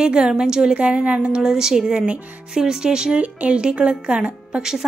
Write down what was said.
Government ജോലിക്കാരനാണെന്നുള്ളത് ശരി തന്നെ. Civil സ്റ്റേഷനിൽ LD ക്ലർക്കാണ്. പക്ഷെ.